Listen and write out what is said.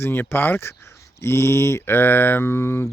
Park i